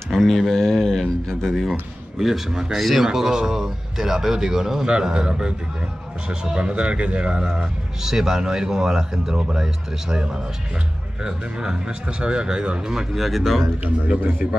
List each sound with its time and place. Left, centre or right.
0.1 s speech: centre
2.1 s a man's voice: centre
3.1 s a man's voice: centre
13.1 s speech: centre
13.8 s a man's voice: right